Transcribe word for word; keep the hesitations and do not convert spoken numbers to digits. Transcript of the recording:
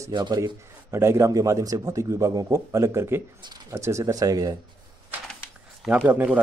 यहाँ पर एक डायग्राम के माध्यम से भौतिक विभागों को अलग करके अच्छे से दर्शाया गया है। यहाँ पे अपने को।